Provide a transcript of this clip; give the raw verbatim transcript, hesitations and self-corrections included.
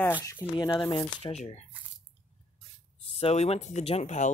Trash can be another man's treasure. So we went to the junk pile.